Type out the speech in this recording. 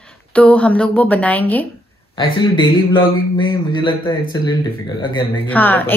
तो हम लोग वो बनाएंगे। Actually daily vlogging में मुझे लगता है it's a little difficult again, like हाँ।